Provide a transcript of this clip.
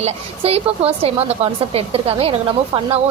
இல்லை. ஸோ இப்போ ஃபர்ஸ்ட் டைமாக அந்த கான்செப்ட் எடுத்திருக்காங்க. எனக்கு ரொம்ப ஃபன்னாகவும்.